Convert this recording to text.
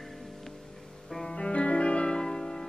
(no speech)